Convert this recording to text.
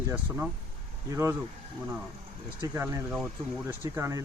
చేస్తున్నాం. ఈరోజు మన ఎస్టీ కాలనీలు కావచ్చు, 3 ఎస్టీ కాలనీలు.